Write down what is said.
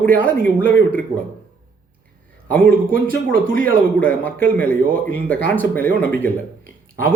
ஆளை நீங்கள் உள்ளவே விட்டுருக்கூடாது. அவங்களுக்கு கொஞ்சம் கூட துளி அளவு கூட மக்கள் மேலேயோ இல்லை இந்த கான்செப்ட் மேலேயோ நம்பிக்கை இல்லை.